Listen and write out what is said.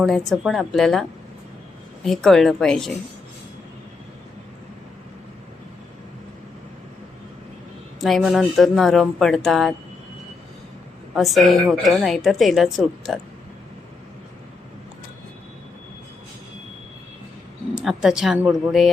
होण्याचं पण आपल्याला हे कळलं पाहिजे. नाही मग नंतर नरम पडतात असंही होतं, नाहीतर तेलात सुटतात. आता छान बुडबुडे.